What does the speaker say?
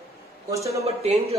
Question number 10 जो